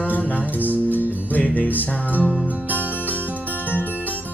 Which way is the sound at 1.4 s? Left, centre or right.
Left.